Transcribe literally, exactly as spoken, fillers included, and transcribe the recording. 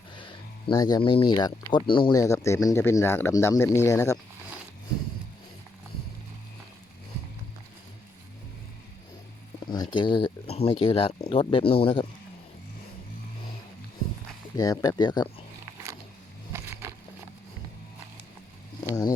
น่าจะไม่มีรากกดนู่นเลยครับแต่มันจะเป็นรากดำๆแบบนี้เลยนะครับ เจอไม่เจอรากรถแบบนู้นนะครับ เดี๋ยวแป๊บเดียวครับ อ่า